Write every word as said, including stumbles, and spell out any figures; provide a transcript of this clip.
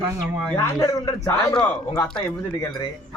Bro, உங்க அத்தான் எப்படி கேள்றி.